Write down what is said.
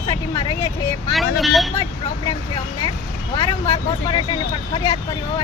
સોસાયટીમાં રહીએ છીએ, પાણીની ખૂબ જ પ્રોબ્લેમ છે અમને. વારંવાર કોર્પોરેટરને પણ ફરિયાદ કરી હોવા.